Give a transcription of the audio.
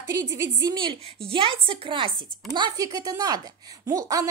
3-9 земель яйца красить? Нафиг это надо? Мол, а